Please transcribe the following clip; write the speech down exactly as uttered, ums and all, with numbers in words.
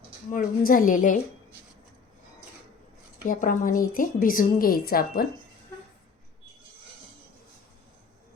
मळून झालेलं आहे. याप्रमाणे इथे भिजून घ्यायचं आपण.